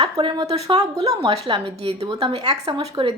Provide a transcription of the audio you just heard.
তারপরের মতো সবগুলো মশলা আমি দিয়ে দেবো। তো আমি 1 চামচ করে।